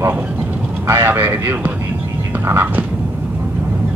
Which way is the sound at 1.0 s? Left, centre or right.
Right.